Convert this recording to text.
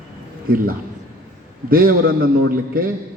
ಇಲ್ಲ. ದೇವರನ್ನು ನೋಡಲಿಕ್ಕೆ.